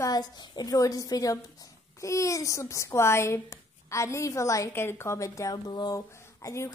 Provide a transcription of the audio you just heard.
Guys enjoyed this video, please subscribe and leave a like and comment down below. And you